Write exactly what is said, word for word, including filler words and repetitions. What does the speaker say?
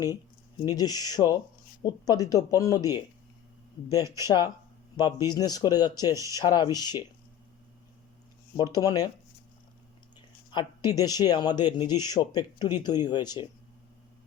নিজস্ব উৎপাদিত পণ্য দিয়ে ব্যবসা বা বিজনেস করে যাচ্ছে সারা বিশ্বে। বর্তমানে আটটি দেশে আমাদের নিজস্ব ফ্যাক্টরি তৈরি হয়েছে।